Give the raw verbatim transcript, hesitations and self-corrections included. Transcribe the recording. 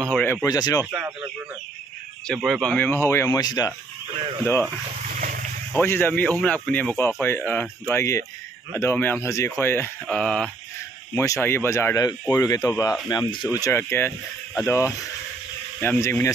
ꯍꯧꯔꯦ ꯕ꯭ꯔꯣ ꯆꯠꯁꯤꯔꯣ ꯁꯦ ꯕꯣꯔꯣꯏ ꯄꯥꯝꯕꯤ ꯑꯃ ꯍꯧꯋꯦ ꯃꯣꯏ ꯁꯤꯗ ꯑꯗꯣ ꯑꯩꯈꯣꯏ ꯁꯤꯗ ꯃꯤ ꯑꯍꯨꯝ ꯂꯥꯛꯄꯅꯦꯕꯀꯣ ꯑꯩꯈꯣꯏ ꯑꯗꯨꯋꯥꯏꯒꯤ ꯑꯗꯣ ꯃꯌꯥꯝ ꯍꯧꯖꯤꯛ ꯑꯩꯈꯣꯏ ꯃꯣꯏ ꯁ꯭ꯋꯥꯏꯒꯤ ꯕꯖꯥꯔꯗ ꯀꯣꯏꯔꯨꯒꯦ ꯇꯧꯕ ꯃꯌꯥꯝꯗꯁꯨ ꯎꯠꯆꯔꯛꯀꯦ ꯑꯗꯣ ꯃꯌꯥꯝ ꯌꯦꯡꯃꯤꯟꯅ।